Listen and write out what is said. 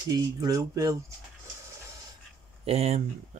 Group build.